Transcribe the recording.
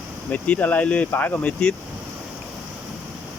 ไม่ติดอะไรเลยปลาก็ไม่ติด